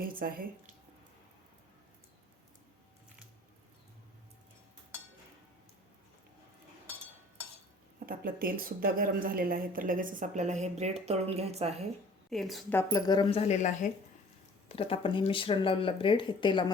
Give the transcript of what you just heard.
घ्यायचं आहे. आता आपलं तेलसुद्धा गरम झालेलं आहे, तर लगेचच आपल्याला हे ब्रेड तळून घ्यायचं आहे. तेलसुद्धा आपलं गरम झालेलं आहे, तर आता आपण हे मिश्रण लावलेलं ब्रेड हे तेलामध्ये.